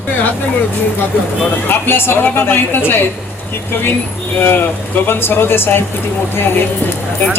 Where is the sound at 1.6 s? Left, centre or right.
Left.